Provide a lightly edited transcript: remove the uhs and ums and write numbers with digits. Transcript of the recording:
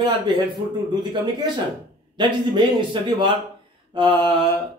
Not be helpful to do the communication. That is the main study what.